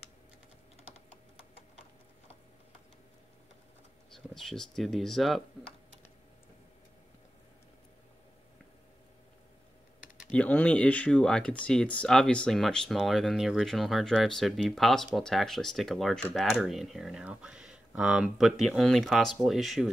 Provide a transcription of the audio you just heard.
So let's just do these up. The only issue I could see, it's obviously much smaller than the original hard drive, so it'd be possible to actually stick a larger battery in here now. But the only possible issue